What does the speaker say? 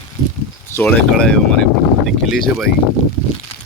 સોળે કળાએ અમારી પ્રકૃતિ ખીલી છે ભાઈ.